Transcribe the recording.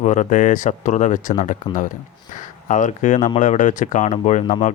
വെറുതെ ശത്രുത വെച്ച് നടക്കുന്നവർ. അവർക്ക് നമ്മളെവിടെ വെച്ച് കാണുമ്പോഴും.